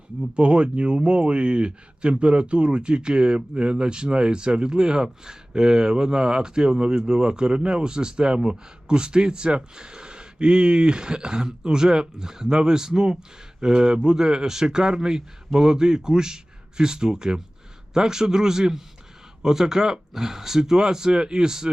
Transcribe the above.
Погодні умови і температуру, тільки починається відлига, вона активно відбиває кореневу систему, куститься. І вже на весну буде шикарний молодий кущ фістуки. Так що, друзі, отака ситуація із.